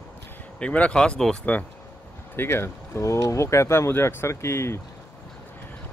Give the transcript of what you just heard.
एक मेरा ख़ास दोस्त है, ठीक है, तो वो कहता है मुझे अक्सर कि।